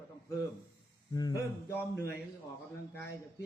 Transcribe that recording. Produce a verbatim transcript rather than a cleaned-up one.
ต้องเพิ่ม อืม เพิ่มยอมเหนื่อยคือออกกำลังกายจะ